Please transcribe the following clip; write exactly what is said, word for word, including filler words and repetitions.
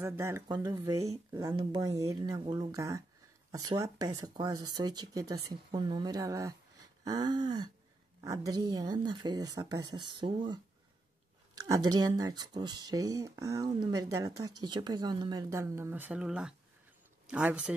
Dela, quando vê lá no banheiro, em algum lugar, a sua peça com a sua etiqueta assim, com o número, ela... Ah, Adriana fez essa peça sua. Adriana Artes Crochê. Ah, o número dela tá aqui. Deixa eu pegar o número dela no meu celular. Aí você